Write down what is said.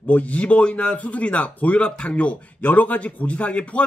뭐 입원이나 수술이나 고혈압, 당뇨 여러 가지 고지사항에 포함.